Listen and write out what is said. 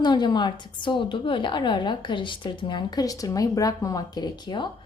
Magnolia'm artık soğudu. Böyle ara ara karıştırdım. Yani karıştırmayı bırakmamak gerekiyor.